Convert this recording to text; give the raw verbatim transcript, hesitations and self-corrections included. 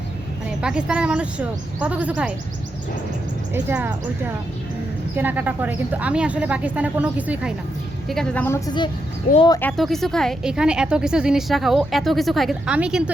মানে পাকিস্তানের মানুষ কত কিছু খায়, এটা ওইটা কেনাকাটা করে, কিন্তু আমি আসলে পাকিস্তানে কোনো কিছুই খাই না, ঠিক আছে? যেমন হচ্ছে যে ও এত কিছু খায়, এখানে এত কিছু জিনিস রাখা, ও এত কিছু খায়, কিন্তু আমি কিন্তু।